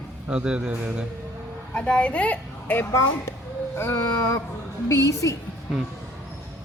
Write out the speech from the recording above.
അതെ അതെ അതെ അതെ. അതായത് എബൌട്ട് BC.